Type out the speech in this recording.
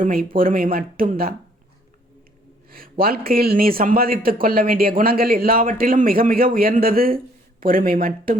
பொறுமை, பொறுமை மட்டும்தான். வாழ்க்கையில் நீ சம்பாதித்து கொள்ள வேண்டிய குணங்கள் எல்லாவற்றிலும் மிக மிக உயர்ந்தது பொறுமை மட்டும்.